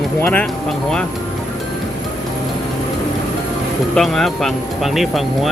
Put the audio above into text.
หัวนะฝั่งหัว ถูกต้องนะครับฝั่งนี้ฝั่งหัว